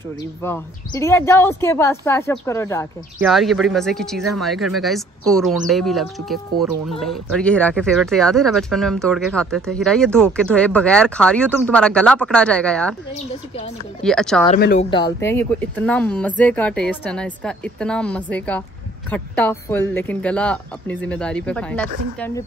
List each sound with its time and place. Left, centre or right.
0.4 s a woman's voice: centre
14.0 s speech: centre
14.6 s speech: left
14.9 s speech: centre